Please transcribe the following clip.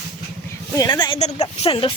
Veena Rayadurgam central.